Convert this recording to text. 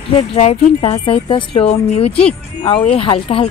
Driving, ତା ସହିତ slow music ଆଉ ଏ ହାଲକା ହାଲକା।